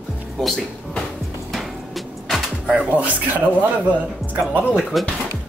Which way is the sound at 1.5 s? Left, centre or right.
Centre.